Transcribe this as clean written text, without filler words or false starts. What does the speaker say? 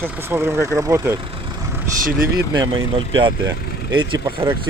Сейчас посмотрим, как работают. Щелевидные мои 0,5. Эти по характеристикам.